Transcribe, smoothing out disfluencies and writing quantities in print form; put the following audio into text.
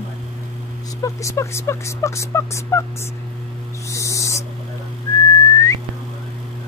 Spark, spark, spark, spark, spark, sparks.